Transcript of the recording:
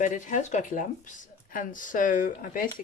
But it has got lumps, and so I basically